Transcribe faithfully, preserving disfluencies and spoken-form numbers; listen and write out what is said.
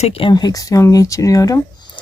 Tek enfeksiyon geçiriyorum.